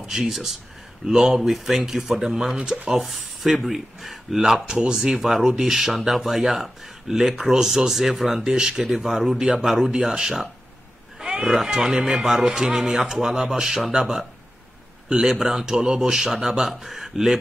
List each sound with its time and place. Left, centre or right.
0.1 s speech: centre
2.9 s speech: centre
11.1 s a sound: centre
11.5 s speech: centre